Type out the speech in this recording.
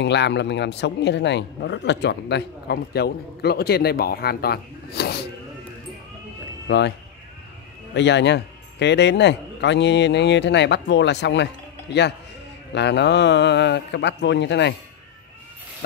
Mình làm là mình làm sống như thế này, nó rất là chuẩn. Đây có một dấu này, cái lỗ trên đây bỏ hoàn toàn. Rồi bây giờ nha, kế đến này, coi như thế này bắt vô là xong này, thấy chưa? Là nó cái bắt vô như thế này.